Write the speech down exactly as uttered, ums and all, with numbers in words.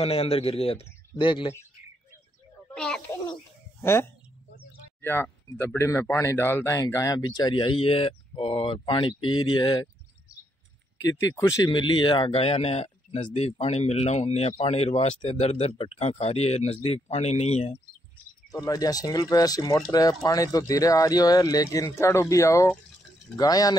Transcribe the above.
नहीं अंदर गिर गया था, देख ले। है या दबड़ी में पानी डालता है, गाया बेचारी आई है और पानी पी रही है। कितनी खुशी मिली है आ गाया ने नज़दीक पानी मिलना, नहीं पानी वास्ते दर दर भटका खा रही है, नज़दीक पानी नहीं है। तो लाडिया सिंगल फेस की मोटर है, पानी तो धीरे आ रही है लेकिन केड़ो भी आओ गाया ने।